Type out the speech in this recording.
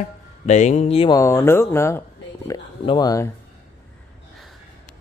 Điện với nước nữa. Đúng rồi.